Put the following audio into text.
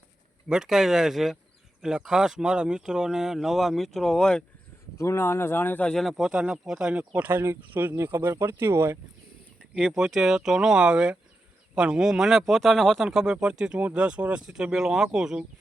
ભટકાઈ જાય છે. એટલે ખાસ મારા મિત્રોને, નવા મિત્રો હોય, જૂના અને જાણીતા, જેને પોતાને પોતાની કોઠાની સૂઝની ખબર પડતી હોય એ પોતે તો ન આવે, પણ હું મને પોતાને હોતાને ખબર પડતી, હું 10 વર્ષથી તબેલો હાંકું છું.